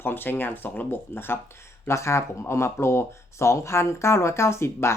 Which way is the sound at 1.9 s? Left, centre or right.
Left.